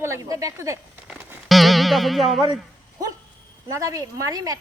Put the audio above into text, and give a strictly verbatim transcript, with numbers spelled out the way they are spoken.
লাগিব। দে বেগটো দে। আমাৰ বাৰীত। শুন, নাযাবি, মাৰিম।